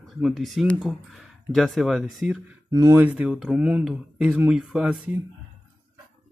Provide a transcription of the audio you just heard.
55, ya se va a decir, no es de otro mundo, es muy fácil.